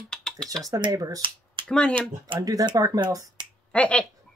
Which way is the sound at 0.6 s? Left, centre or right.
Right.